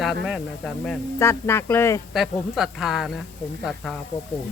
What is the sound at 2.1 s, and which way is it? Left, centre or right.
Speech, centre.